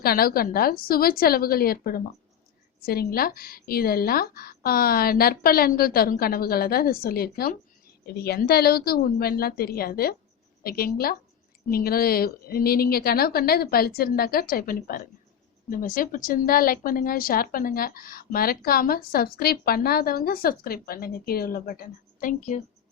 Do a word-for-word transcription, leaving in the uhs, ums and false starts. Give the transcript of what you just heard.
கனவு கண்டால் சுப செலவுகள் ஏற்படுமா. சரிங்களா? இதெல்லாம் நற்பலன்கள் தரும் கனவுகளை தான் இதை சொல்லியிருக்கேன். இது எந்த அளவுக்கு உண்மைன்னுலாம் தெரியாது. ஓகேங்களா? நீங்களும் நீ நீங்கள் கனவு கண்டா இது பளிச்சிருந்தாக்கா ட்ரை பண்ணி பாருங்கள். இந்த மெசேஜ் பிடிச்சிருந்தா லைக் பண்ணுங்கள், ஷேர் பண்ணுங்கள். மறக்காமல் சப்ஸ்கிரைப் பண்ணாதவங்க சப்ஸ்கிரைப் பண்ணுங்கள் கீழே உள்ள பட்டனை. Thank you.